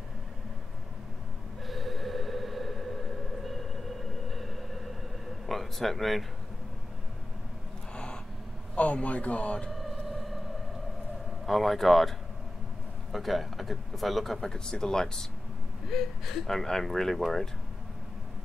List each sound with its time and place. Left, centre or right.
1.7 s train: centre
5.5 s speech: centre
7.9 s gasp: left
8.7 s speech: left
9.7 s a sound: centre
11.4 s speech: centre
14.4 s speech: centre
15.9 s speech: centre